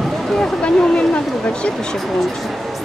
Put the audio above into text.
Ja chyba nie umiem nagrywać. Gdzie tu się włączy?